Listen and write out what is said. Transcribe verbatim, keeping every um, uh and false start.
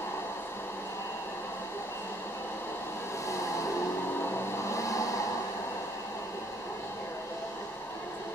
(no speech)